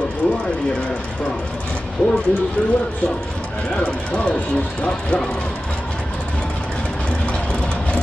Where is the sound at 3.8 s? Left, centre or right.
Left.